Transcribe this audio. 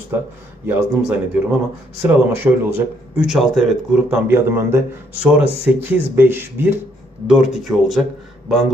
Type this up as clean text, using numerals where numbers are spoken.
Da yazdım zannediyorum ama sıralama şöyle olacak. 3-6 evet gruptan bir adım önde. Sonra 8-5-1 4-2 olacak. Bango.